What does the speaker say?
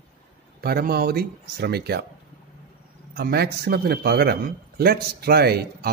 പരമാവധി ശ്രമിക്കാം. ആ മാക്സിമത്തിന് പകരം let's try.